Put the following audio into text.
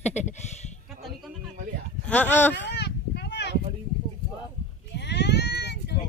Oo.